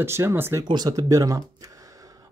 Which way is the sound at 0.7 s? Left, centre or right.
Right.